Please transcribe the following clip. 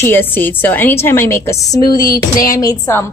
Chia seeds. So anytime I make a smoothie, today I made some.